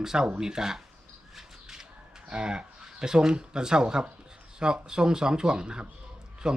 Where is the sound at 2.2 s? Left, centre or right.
Right.